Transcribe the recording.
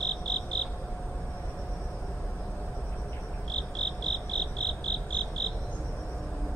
(no speech)